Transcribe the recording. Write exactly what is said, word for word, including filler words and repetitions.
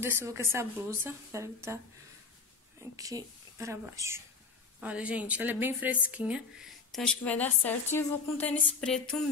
Eu vou com essa blusa, pera que tá aqui para baixo. Olha, gente, ela é bem fresquinha, então acho que vai dar certo. E eu vou com tênis preto.